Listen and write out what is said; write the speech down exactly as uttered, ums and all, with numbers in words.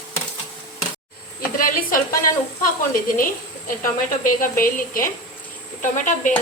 ಇದರಲ್ಲಿ ಸ್ವಲ್ಪ ನಾನು ಉಪ್ಪು ಹಾಕ್ಕೊಂಡಿದ್ದೀನಿ ಟೊಮೆಟೊ ಬೇಗ ಬೇಯಲಿಕ್ಕೆ. ಟೊಮೆಟೊ ಬೇ.